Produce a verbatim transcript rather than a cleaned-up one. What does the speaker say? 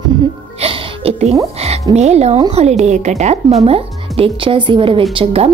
ඉතින් මේ long holiday එකටත් මම ලෙක්චර්ස් ඉවර වෙච්ච ගමන්.